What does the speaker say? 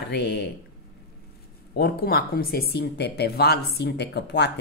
Oricum acum se simte pe val, simte că poate.